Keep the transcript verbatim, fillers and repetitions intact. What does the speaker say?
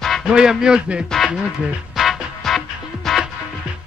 Lui è music, music.